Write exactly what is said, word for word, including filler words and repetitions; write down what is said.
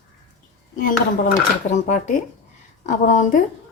நேந்திரம் பழம் வச்சுருக்கிறேன் பாட்டி. அப்புறம் வந்து.